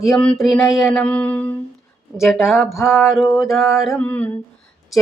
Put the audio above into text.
త్రినయనం జటాభారోదారం.